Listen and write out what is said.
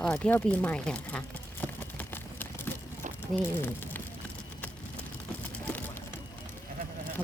เที่ยวปีใหม่อะค่ะ นี่